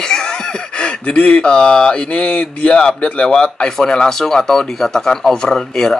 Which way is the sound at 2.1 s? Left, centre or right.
Left.